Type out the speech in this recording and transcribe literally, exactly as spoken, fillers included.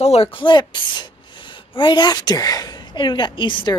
Solar eclipse right after. And we got Easter.